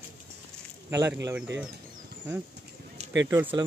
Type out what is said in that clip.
நல்லா இருக்குங்களா வண்டி? பெட்ரோல் செலவு.